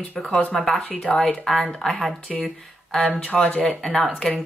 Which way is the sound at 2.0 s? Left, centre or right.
Centre.